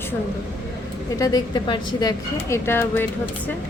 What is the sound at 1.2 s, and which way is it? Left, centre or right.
Speech, centre.